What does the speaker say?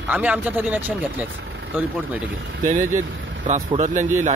आमी आमच्या तरेन एक्शन घेतलेच तो रिपोर्ट मेळटकीर. तेणे जे ट्रान्सपोर्टांतल्यान जी.